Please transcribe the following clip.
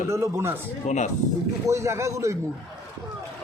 ওটা হলো bonus. Bonus. কিন্তু ওই জায়গাগুলোই মূল।